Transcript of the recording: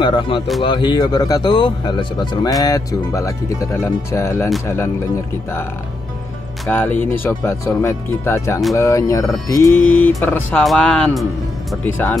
Warahmatullahi wabarakatuh. Halo Sobat Solmed, jumpa lagi kita dalam jalan-jalan lenyer kita. Kali ini Sobat Solmed kita ajak nglenyer di persawahan pedesaan.